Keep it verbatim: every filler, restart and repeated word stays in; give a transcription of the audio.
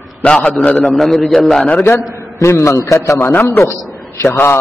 لا أحد أظلم, nam irra jallaan argan, ممن كتم, nam dhokse.